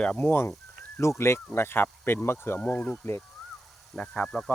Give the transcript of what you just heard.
อม่วงลูกเล็กนะครับ เป็นมะเขือม่วงลูกเล็ก นะครับ แล้วก็